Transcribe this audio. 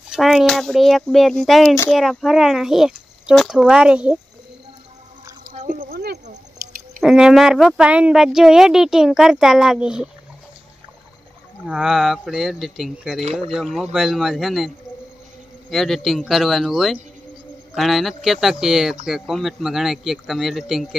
પાણી આપણે 1, 2, 3 કેરા ભરાણા છે, ચોથું વારે છે. અને મારા પપ્પા એની બાજુ એડિટિંગ કરતા લાગે છે. હા, આપણે એડિટિંગ કરીએ. જો મોબાઈલમાં છે ને એડિટિંગ કરવાનું હોય. ઘણા નથી કહેતા કે કોમેન્ટમાં ઘણા કે તમે એડિટિંગ.